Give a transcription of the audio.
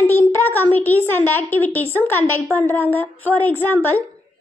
And intra committees and ஆக்டிவிட்டீஸும் conduct பண்ணுறாங்க. For example,